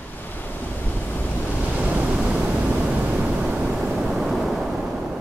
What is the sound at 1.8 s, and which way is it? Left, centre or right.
Waves, centre.